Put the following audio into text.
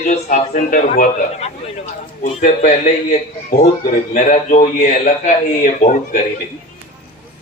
जो sub centre हुआ था, उससे पहले ये बहुत गरीब, मेरा जो ये इलाका है, ये बहुत गरीब है।